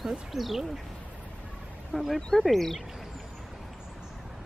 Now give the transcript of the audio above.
That's pretty blue. Aren't they pretty?